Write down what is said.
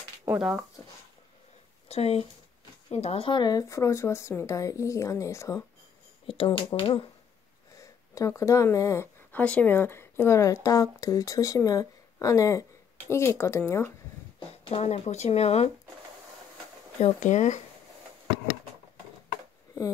나왔어요. 저희 이 나사를 풀어주었습니다. 이 안에서 있던 거고요. 자, 그 다음에 하시면 이거를 딱 들추시면 안에 이게 있거든요. 저 안에 보시면 여기에.